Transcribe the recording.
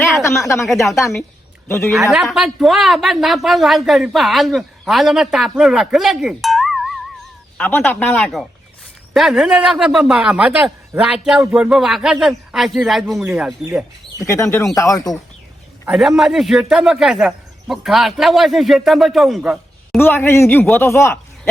તમારે કદી આવતા અમે જો જોઈએ. અરે પણ તો આમાં ના પાડું હાલ કરી, પણ હાલ હાલ અમે તાપનો રાખે લે કે. આપણ તાપ ના લાગો. ત્યાં નહીં રાખે, પણ અમારે તો રાતે આવું જોનમાં વાંકા છે ને, આખી રાત ઊંઘ નહીં આવતી લે. કે તમે ઊંઘતા હોય તો. અરે મારી શેતામાં ક્યાં છે, પણ ખાટલા હોય છે શેતામાં ચો ઊંઘ? ઊંડું આખી જિંદગી ઊંઘો તો છો.